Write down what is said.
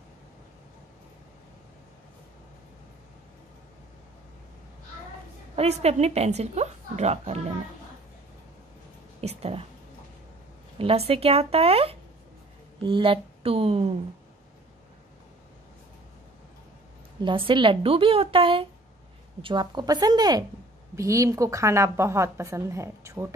और इस पे अपनी पेंसिल को ड्रॉ कर लेना इस तरह। ल से क्या आता है? लट्टू। ल से लड्डू भी होता है जो आपको पसंद है। भीम को खाना बहुत पसंद है, छोटा।